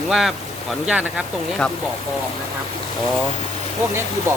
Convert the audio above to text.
ว่าขออนุญาตนะครับ ตรงนี้ ครับ คือบ่อกองนะครับ อ๋อ พวกนี้คือบ่อ